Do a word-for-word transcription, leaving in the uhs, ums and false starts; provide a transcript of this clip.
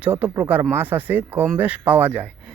যত প্রকার মাছ আছে কম বেশ পাওয়া যায়।